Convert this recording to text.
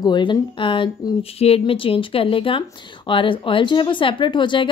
Golden shade में change कर लेगा और ऑयल जो है वो सेपरेट हो जाएगा।